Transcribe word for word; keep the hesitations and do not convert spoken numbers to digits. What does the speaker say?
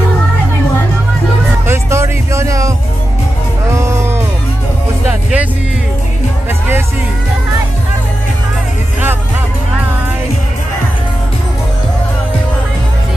Toy Story, Fiona. Oh, who's that? Jessie. That's Jessie. It's up, up, hi.